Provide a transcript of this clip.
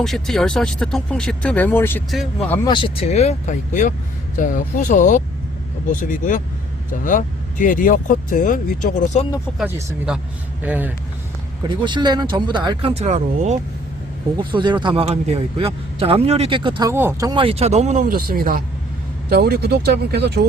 시트, 열선 시트, 통풍 시트, 메모리 시트, 뭐 안마 시트 다 있고요. 자, 후석 모습이고요. 자, 뒤에 리어 커튼, 위쪽으로 썬루프까지 있습니다. 예. 그리고 실내는 전부 다 알칸트라로 고급 소재로 다 마감이 되어 있고요. 자, 앞유리 깨끗하고 정말 이 차 너무너무 좋습니다. 자, 우리 구독자분께서 좋은